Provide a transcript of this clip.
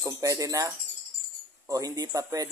Kung pwede na o hindi pa pwede.